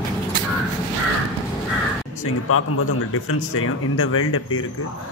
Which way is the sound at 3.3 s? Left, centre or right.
Left.